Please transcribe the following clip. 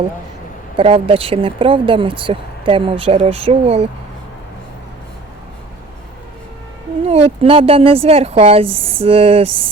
Правда чи неправда, ми цю тему вже розжовували. Ну, от треба не зверху, а з